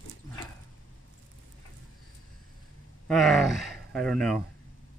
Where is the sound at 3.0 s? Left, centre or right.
Centre.